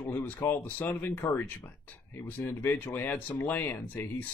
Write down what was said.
Who was called the Son of Encouragement. He was an individual who had some lands. He